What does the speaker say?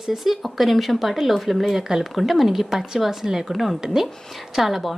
వేసేసి ఒక్క నిమిషం పాటు లో ఫ్లేమ్లో ఇలా కలుపుకుంటే మనకి పచ్చి వాసన లేకుండా ఉంటుంది, చాలా బాగుంటుంది.